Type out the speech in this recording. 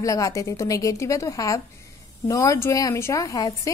लगाते थे, तो नेगेटिव है तो have not जो है हमेशा हैव से।